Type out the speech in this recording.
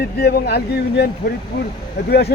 এবং আলগি ইউনিয়ন ফরিদপুর 2 আসন।